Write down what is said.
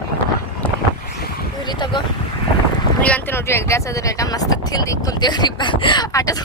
ಇರ್ಲಿ ತಗೋ. ಈಗಂತ ನೋಡ್ರಿ, ಎಗ್ ರೈಸ್ ಅದನ್ನೆಲ್ಲ ಮಸ್ತ್ ತಿಂದು ಈಗ ಕುಂತೇವ್ರಿ ಆಟೋ.